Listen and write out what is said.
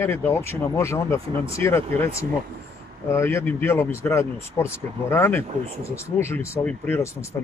Da općina može onda financirati recimo jednim dijelom izgradnju sportske dvorane koju su zaslužili sa ovim prirastom stanovništva.